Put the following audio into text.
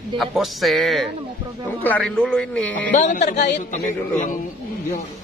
Apa sih? Kamu kelarin dulu ini. Bang, terkait Ini dulu. Yang dia.